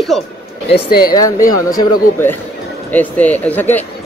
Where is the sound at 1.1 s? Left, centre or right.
Centre.